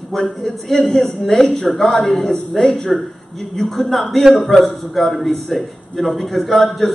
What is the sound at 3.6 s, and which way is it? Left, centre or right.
A man's voice, centre.